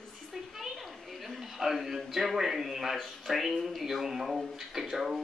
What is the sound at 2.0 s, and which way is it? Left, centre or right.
Speech, centre.